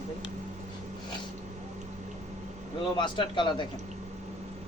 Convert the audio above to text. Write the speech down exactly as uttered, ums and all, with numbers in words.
এগুলো mustard colour দেখেন।